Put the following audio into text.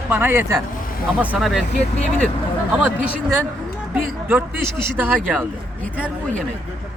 Bana yeter. Ama sana belki yetmeyebilir. Ama peşinden bir 4-5 kişi daha geldi. Yeter mi o yemek?